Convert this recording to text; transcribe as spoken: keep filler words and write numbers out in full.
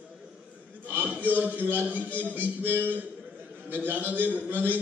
आपके और शिवराज जी के बीच में मैं ज्यादा देर रुकना नहीं।